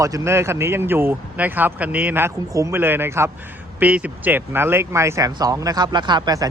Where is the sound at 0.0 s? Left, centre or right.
Centre.